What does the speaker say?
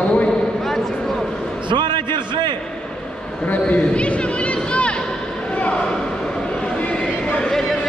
Жора, держи! Крапивин. Миша, вылезай!